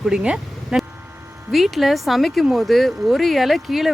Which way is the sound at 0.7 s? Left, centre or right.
Centre.